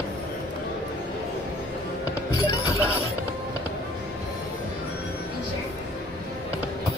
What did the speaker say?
Are you sure?